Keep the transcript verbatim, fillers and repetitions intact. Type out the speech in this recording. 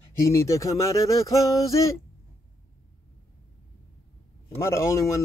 He need to come out of the closet. Am I the only one?